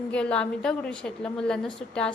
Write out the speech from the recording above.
गेलो आम्ही दगडूशेठला. मुलांना सुट्ट्या.